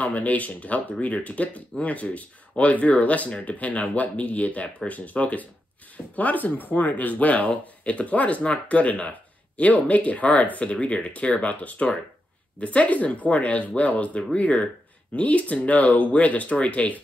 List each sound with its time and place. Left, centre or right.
0.0 s speech: left
9.6 s speech: left